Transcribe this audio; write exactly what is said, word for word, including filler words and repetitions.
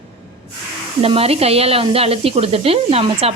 இந்த மாதிரி கையால் வந்து அழுத்தி கொடுத்துட்டு நம்ம சப்.